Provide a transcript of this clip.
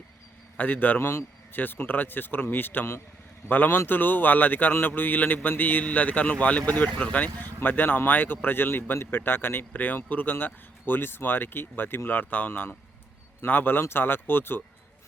అది ధర్మం చేసుకుంటారా చేసుకోరా మీ ఇష్టము. బలవంతులు వాళ్ళ అధికారంలో ఉన్నప్పుడు వీళ్ళని ఇబ్బంది, వీళ్ళ అధికారంలో వాళ్ళని ఇబ్బంది పెట్టుకుంటారు. కానీ మధ్యాహ్నం అమాయక ప్రజలను ఇబ్బంది పెట్టాకని ప్రేమపూర్వకంగా పోలీసు వారికి బతిమలాడుతూ ఉన్నాను. నా బలం చాలకపోవచ్చు.